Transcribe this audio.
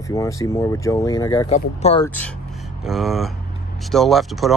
If you want to see more with Joleene, I got a couple parts still left to put